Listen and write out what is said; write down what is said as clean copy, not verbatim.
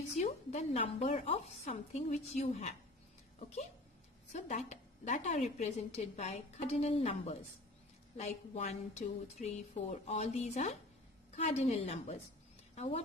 You the number of something which you have. Okay, so that are represented by cardinal numbers like 1, 2, 3, 4. All these are cardinal numbers. Now what